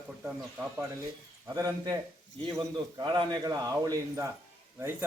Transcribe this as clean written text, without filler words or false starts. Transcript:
ಕೊಟ್ಟನ್ನು ಕಾಪಾಡಲಿ. ಅದರಂತೆ ಈ ಒಂದು ಕಾಡಾನೆಗಳ ಹಾವಳಿಯಿಂದ ರೈತ.